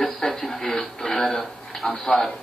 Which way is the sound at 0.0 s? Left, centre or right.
Centre.